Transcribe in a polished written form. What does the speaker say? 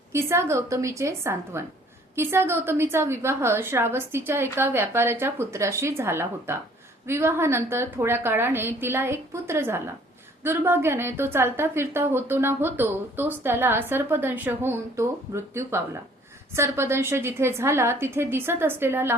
किसा गौतमीचे सांत्वन. किसा गौतमीचा विवाह श्रावस्तीच्या एका व्यापाऱ्याच्या पुत्राशी झाला होता. विवाहानंतर थोड्या काळाने तिला एक पुत्र झाला. दुर्भाग्याने तो चालता फिरता होतो ना होतो तोच त्याला सर्पदंश होऊन तो मृत्यू पावला. सर्पदंश जिथे झाला तिथे दिसत असलेला.